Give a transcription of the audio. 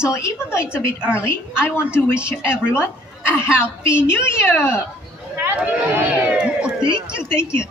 So even though it's a bit early, I want to wish everyone a happy new year! Oh, thank you, thank you.